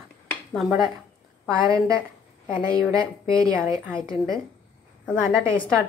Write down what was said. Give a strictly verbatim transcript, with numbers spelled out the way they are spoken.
നമ്മുടെ പയറിന്റെ ഇലയുടെ ഉപ്പേരി ആയിട്ടുണ്ട്. അത് നല്ല ടേസ്റ്റാണ്.